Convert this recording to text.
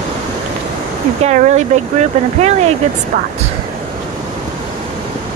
You've got a really big group and apparently a good spot.